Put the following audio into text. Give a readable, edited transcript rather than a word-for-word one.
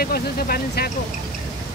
कसो छ बालेन शाहको?